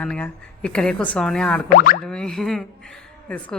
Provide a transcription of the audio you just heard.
అనగా ఇక్కడే కూర్చొని ఆడుకుంటుంటే.